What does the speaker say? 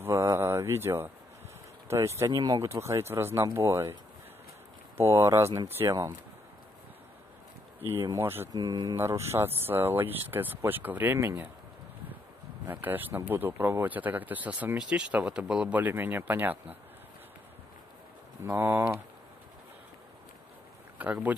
В видео. То есть они могут выходить в разнобой по разным темам. И может нарушаться логическая цепочка времени. Я, конечно, буду пробовать это как-то все совместить, чтобы это было более-менее понятно. Но как будет.